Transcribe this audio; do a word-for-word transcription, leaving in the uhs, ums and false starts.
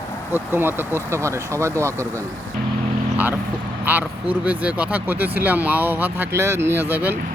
ঐক্যমতে পৌঁছতে পারে, সবাই দোয়া করবেন। আর আর পূর্বে যে কথা কইতেছিলাম, মা বাবা থাকলে নিয়ে যাবেন।